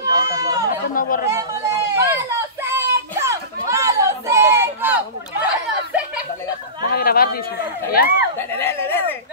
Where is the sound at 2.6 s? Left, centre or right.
Centre.